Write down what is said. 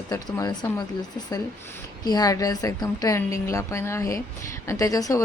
तर तुम्हाला समजलंच असेल की हा ड्रेस एकदम ट्रेंडिंगला पण आहे आणि त्याच्यासोबत.